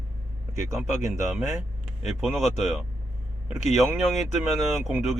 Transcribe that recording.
이렇게 깜빡인 다음에 번호가 떠요. 이렇게 00이 뜨면은 공조기.